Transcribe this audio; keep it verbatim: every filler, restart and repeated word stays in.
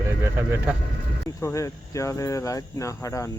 બેઠા બેઠા. તો હે અત્યારે રાતના સાડા.